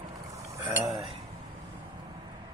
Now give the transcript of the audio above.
Ay.